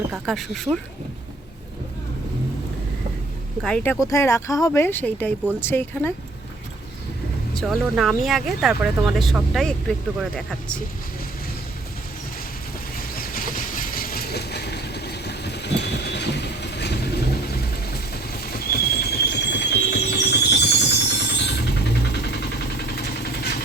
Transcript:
কাকা শ্বশুর। গাড়িটা কোথায় রাখা হবে সেইটাই বলছে এখানে। চলো নামি আগে, তারপরে তোমাদের সবটাই একটু একটু করে দেখাচ্ছি।